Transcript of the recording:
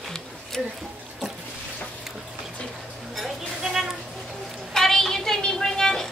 Patty, you take me bring.